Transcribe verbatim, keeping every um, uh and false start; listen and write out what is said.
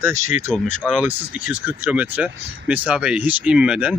Şehit olmuş. Aralıksız iki yüz kırk kilometre mesafeyi hiç inmeden.